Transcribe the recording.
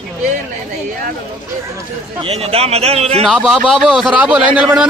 ఆపు ఆపు ఆపు ఒకసారి ఆపు, లైన్ నిలబడి.